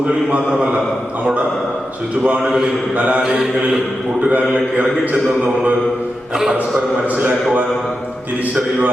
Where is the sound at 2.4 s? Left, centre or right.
Centre.